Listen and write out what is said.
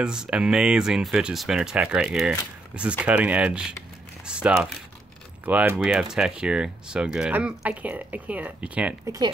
This is amazing fidget spinner tech right here. This is cutting edge stuff. Glad we have tech here. So good. I can't. You can't. I can't.